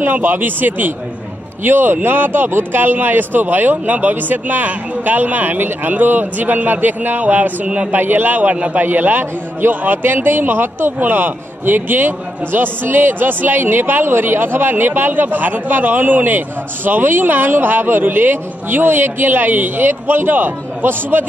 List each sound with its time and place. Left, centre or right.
0.0 s a man's voice: right
8.0 s a man's voice: right